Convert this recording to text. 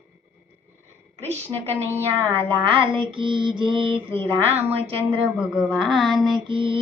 કૃષ્ણ કનૈયા લાલ કી જય, શ્રી રામચંદ્ર ભગવાન કી.